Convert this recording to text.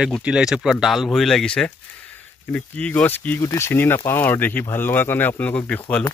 গুটি লাগিছে, পূৰা ডাল ভৰি লাগিছে, কিন্তু কি গছ কি গুটি চিনি নাপাওঁ আৰু দেখি ভাল লগাৰ কাৰণে আপোনালোকক দেখুৱালোঁ।